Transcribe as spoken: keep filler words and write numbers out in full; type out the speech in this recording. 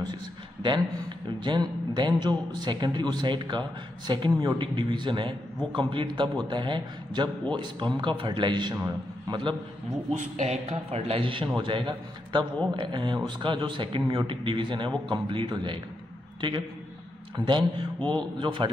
Then then then जो secondary oocyte का second meiotic division है वो कंप्लीट तब होता है जब वो स्पर्म का फर्टिलाइजेशन हो, मतलब वो उस एग का फर्टिलाइजेशन हो जाएगा, तब वो उसका जो second meiotic division है वो कंप्लीट हो जाएगा, ठीक है। Then वो जो।